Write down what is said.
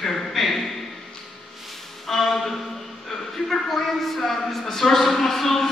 Pain. And trigger points is a source of muscles.